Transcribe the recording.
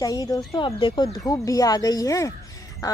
चाहिए दोस्तों। अब देखो धूप भी आ गई है।